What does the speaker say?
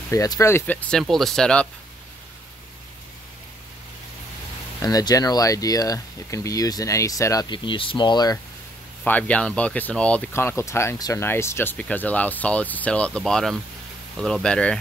But yeah, it's fairly simple to set up. And the general idea, it can be used in any setup. You can use smaller 5-gallon buckets and all. The conical tanks are nice just because it allows solids to settle at the bottom a little better.